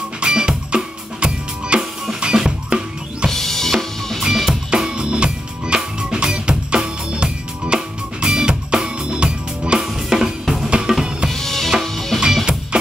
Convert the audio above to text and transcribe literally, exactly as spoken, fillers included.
(no speech)